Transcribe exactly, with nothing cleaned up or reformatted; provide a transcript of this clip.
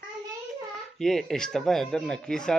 ये इश्तबा हैदर नकवी साहब।